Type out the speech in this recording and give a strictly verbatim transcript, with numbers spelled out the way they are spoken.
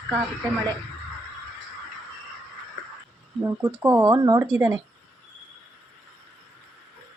ಸಿಕ್ಕಾಪಟ್ಟೆ ಮಳೆ. ಕುತ್ಕೊಂಡು ನೋಡ್ತಿದ್ದಾನೆ.